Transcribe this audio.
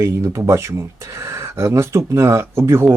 Її не побачимо. Наступна обігова.